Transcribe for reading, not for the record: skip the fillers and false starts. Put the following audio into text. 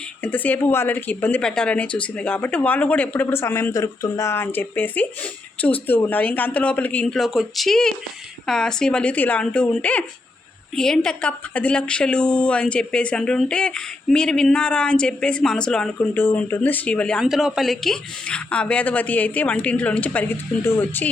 ఎంతసేపు వాళ్ళకి ఇబ్బంది పెట్టాలనే చూసింది కాబట్టి వాళ్ళు కూడా ఎప్పుడెప్పుడు సమయం దొరుకుతుందా అని చెప్పేసి చూస్తూ ఉన్నారు. ఇంకా అంత లోపలికి ఇంట్లోకి వచ్చి శ్రీవల్లితో ఇలా అంటూ ఉంటే, ఏంటక్క 10 లక్షలు అని చెప్పేసి అంటుంటే, మీరు విన్నారా అని చెప్పేసి మనసులో అనుకుంటూ ఉంటుంది శ్రీవల్లి. అంతలోపలికి వేదవతి అయితే వంటింట్లో నుంచి పరిగెత్తుకుంటూ వచ్చి.